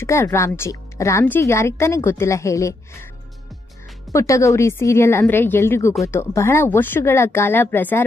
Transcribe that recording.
ರಾಮ್ಜಿ. ರಾಮ್ಜಿ ಯಾರಿಗ್ ತಾನೇ ಗೊತ್ತಿಲ್ಲ ಹೇಳಿ? ಪುಟ್ಟಗೌರಿ ಸೀರಿಯಲ್ ಅಂದ್ರೆ ಎಲ್ರಿಗೂ ಗೊತ್ತು. ಬಹಳ ವರ್ಷಗಳ ಕಾಲ ಪ್ರಸಾರ.